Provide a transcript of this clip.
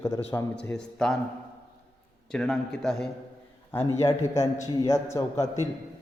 चक्रधर स्वामीचं हे स्थान चिन्हांकित आहे आणि या ठिकाणची या चौकातील.